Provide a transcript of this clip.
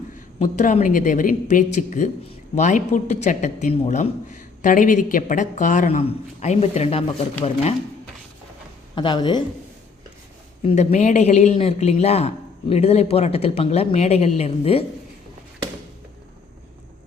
முத்துராமலிங்க தேவரின் பேச்சுக்கு வாய்ப்பூட்டு சட்டத்தின் மூலம் தடை விதிக்கப்பட காரணம். 52ஆம் பக்கம் இருக்கு பாருங்க. அதாவது இந்த மேடைகளில்னு இருக்கு இல்லைங்களா, விடுதலை போராட்டத்தில் பங்குல மேடைகளிலிருந்து.